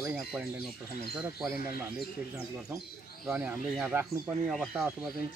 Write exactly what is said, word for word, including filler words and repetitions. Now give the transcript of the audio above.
यहाँ क्वारेन्टाइनमा पठाउनुहुन्छ र क्वारेन्टाइनमा हामीले चेक जाँच गर्छौँ र अनि हामीले यहाँ राख्नुपर्ने अवस्था अथवा चाहिँ।